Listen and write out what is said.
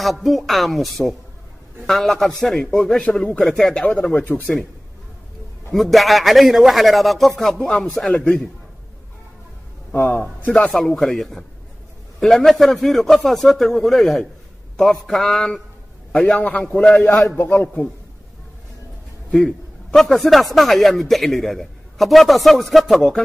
Hadduu aamuso aan la qabsanayn oo meeshaba lagu kala tega, dacwada dhan waa joogsanayn. Muddacaa calayhina waxaa la ihahdaa qofka hadduu aamuso aan la dayhin, sidaasaa lagu kala yaqaan. Ilaa maalan fiiri, qofaa soo tegay wuxuu leeyahay qofkan ayaan waxaan ku leeyahay 100,000. Fiiri, qofka sidaas dhahayaa muddaci la yidhahdaa. Hadduu hadda asagu iska tago kan.